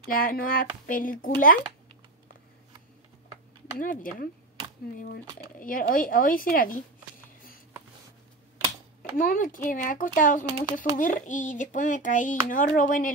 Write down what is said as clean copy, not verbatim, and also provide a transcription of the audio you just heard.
La nueva película. ¿No la vieron? Hoy sí la vi. No, me ha costado mucho subir y después me caí. No roben el